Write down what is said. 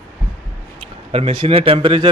আর মেশিনের টেম্পারেচার।